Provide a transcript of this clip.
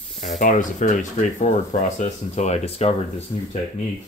And I thought it was a fairly straightforward process until I discovered this new technique.